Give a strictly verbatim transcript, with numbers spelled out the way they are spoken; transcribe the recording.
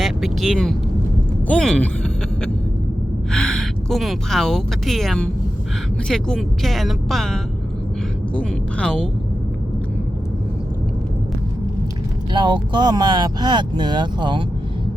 ไปกิน กุ้ง กุ้งเผากระเทียม ไม่ใช่กุ้งแช่น้ำปลา กุ้งเผา เราก็มาภาคเหนือของ